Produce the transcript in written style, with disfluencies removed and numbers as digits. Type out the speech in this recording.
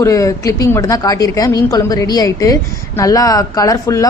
ஒரு கிளிப்பிங் மட்டும் தான் காட்டியிருக்கேன். மீன் குழம்பு ரெடி ஆகிட்டு நல்லா கலர்ஃபுல்லாக.